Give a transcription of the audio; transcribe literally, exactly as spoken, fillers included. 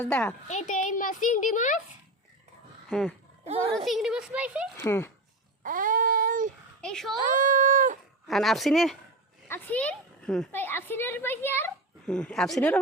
দেখা। এই তো এই মাছ, চিংড়ি মাছ। হ্যাঁ। বড় চিংড়ি মাছ পাইছি। হ্যাঁ। এই সব। আর আপসিনে? আসিন। হুম। আসিনের পাইছি আর। হুম, আপসিনেরও।